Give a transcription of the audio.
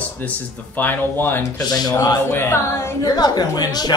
This is the final one because I know I'm going to win. You're not going to win.